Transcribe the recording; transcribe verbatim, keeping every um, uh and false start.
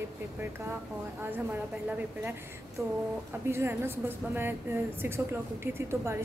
Paper का और आज हमारा पहला पेपर है। तो अभी जो है ना सुबह सुबह मैं सिक्स ओ क्लॉक उठी थी तो बारिश।